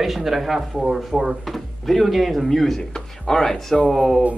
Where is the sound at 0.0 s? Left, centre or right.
Centre.